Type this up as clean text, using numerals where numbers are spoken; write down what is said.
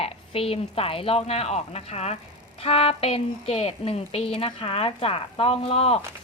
ฟิล์มใสลอกหน้าออกนะคะ ถ้าเป็นเกรด1 ปีนะคะ จะต้องลอก